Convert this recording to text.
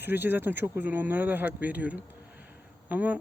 Süreci zaten çok uzun. Onlara da hak veriyorum. Ama.